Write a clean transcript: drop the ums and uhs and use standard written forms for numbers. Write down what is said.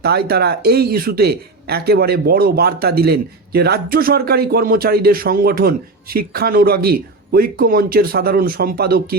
তাই তারা এই ইস্যুতে একেবারে বড় বার্তা দিলেন যে রাজ্য সরকারি কর্মচারীদের সংগঠন শিক্ষানুরাগী ঐক্যমঞ্চের সাধারণ সম্পাদক কি।